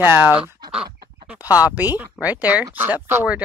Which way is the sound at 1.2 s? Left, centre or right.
Centre.